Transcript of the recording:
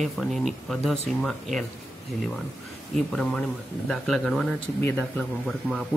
F અને એની અધસીમા L લઈ લેવાનું. એ પ્રમાણે દાખલા ગણવાના છે. બે દાખલા હોમવર્કમાં આપું.